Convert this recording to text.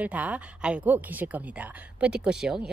다 알고 계실 겁니다. Petit Cochon.